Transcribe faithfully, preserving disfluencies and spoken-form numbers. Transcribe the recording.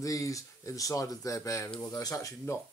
These inside of their bearing, although it's actually not.